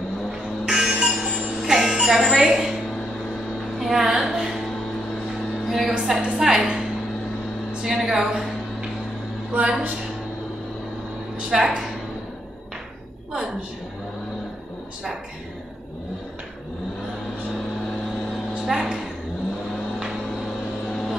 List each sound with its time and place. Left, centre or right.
0.7 s a sound: centre
1.2 s jingle bell: centre
3.8 s a sound: centre
4.2 s music: centre
5.7 s music: centre
6.2 s a woman's voice: centre
7.8 s a woman's voice: centre
9.5 s a woman's voice: right
11.3 s a woman's voice: centre
18.7 s a woman's voice: centre